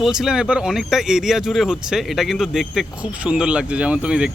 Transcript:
বলছিলাম এবার অনেকটা এরিয়া জুড়ে হচ্ছে, এটা কিন্তু দেখতে খুব সুন্দর লাগছে, যেমন তুমি দেখতে।